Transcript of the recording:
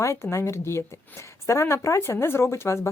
Маєте намір діяти. Старанна праця не зробить вас.